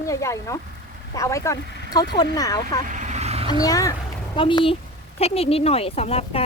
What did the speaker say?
ใหญ่ๆเนาะแต่เอาไว้ก่อนเขาทนหนาวค่ะ อันเนี้ยเรามีเทคนิคนิดหน่อยสำหรับการ